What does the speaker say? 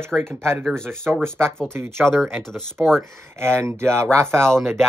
Great competitors. They're so respectful to each other and to the sport. And Rafael Nadal.